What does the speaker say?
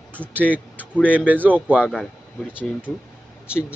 Tukulembeze okwagala, buli kintu kijja.